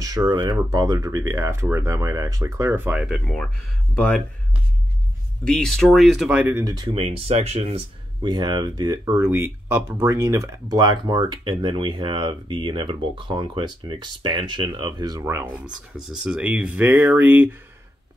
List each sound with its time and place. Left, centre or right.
0.0 s speech: centre
5.4 s speech: centre